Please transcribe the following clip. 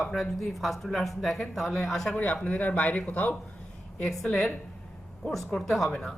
আপনারা যদি first to last দেখেন তাহলে আশা করি আপনাদের আর বাইরে কোথাও এক্সেলের কোর্স করতে হবে না।